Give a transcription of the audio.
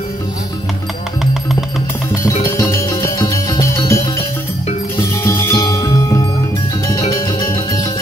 (no speech)